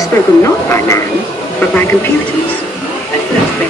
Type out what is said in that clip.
Spoken not by man, but by computers. At first they